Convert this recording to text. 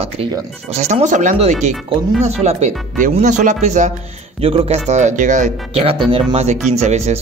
Cuatrillones. O sea, estamos hablando de que con una sola pet, de una sola pesa, yo creo que hasta llega a tener más de 15 veces.